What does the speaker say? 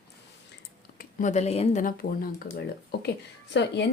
ಮೊದಲ ಎನ್ ಧನ ಪೂರ್ಣಾಂಕಗಳು. Okay, so N.